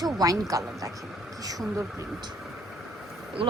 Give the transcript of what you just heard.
Wine colour, দেখেন কি সুন্দর প্রিন্ট। এগুলো।